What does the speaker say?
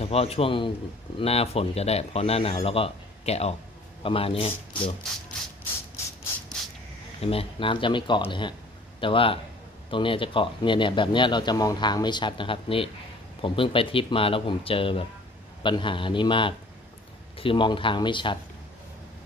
ฉพาะช่วงหน้าฝนก็ได้ พอหน้าหนาวแล้วก็แกะออกประมาณนี้ดู เห็นไหมน้ำจะไม่เกาะเลยฮะ แต่ว่าตรงนี้จะเกาะเนี่ยแบบเนี้ยเราจะมองทางไม่ชัดนะครับ นี่ผมเพิ่งไปทริปมาแล้วผมเจอแบบปัญหานี้มาก คือมองทางไม่ชัด